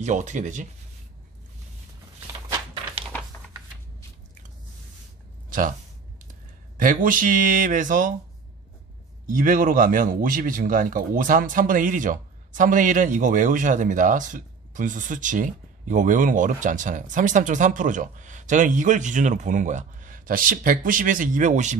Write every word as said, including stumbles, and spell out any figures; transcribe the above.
이게 어떻게 되지? 자, 백오십에서 이백으로 가면 오십이 증가하니까 오, 삼, 삼분의 일이죠. 삼분의 일은 이거 외우셔야 됩니다. 수, 분수 수치. 이거 외우는 거 어렵지 않잖아요. 삼십삼 점 삼 퍼센트죠. 자, 그럼 이걸 기준으로 보는 거야. 자, 십, 백구십에서 이백오십.